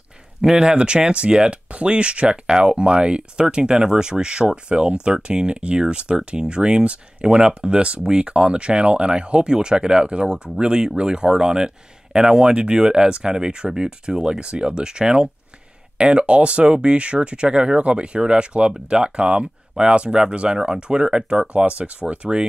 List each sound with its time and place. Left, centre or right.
0.4 s speech: centre